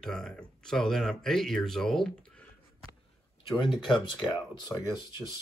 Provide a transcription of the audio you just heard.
Time. So then I'm 8 years old, joined the Cub Scouts. I guess it's just